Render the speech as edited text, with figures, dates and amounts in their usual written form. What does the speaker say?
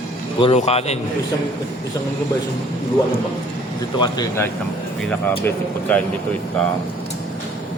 Puro kanin. Isang ano ba, isang luwa lang ba? Dito kasi guys, ang pinaka-basic pagkain dito is